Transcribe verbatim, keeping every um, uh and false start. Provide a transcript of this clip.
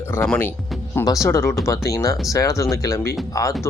Ramani. பஸ்ஸோட route பார்த்தீங்கன்னா சேலத்துலேருந்து கிளம்பி ஆத்தூர்.